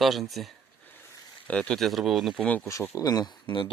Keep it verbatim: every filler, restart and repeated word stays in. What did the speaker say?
Саджанці. Е, Тут я зробив одну помилку, що коли, ну, не.